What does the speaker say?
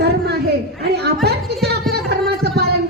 धर्म आहे आणि आपण किती आपल्या धर्माचं पालन.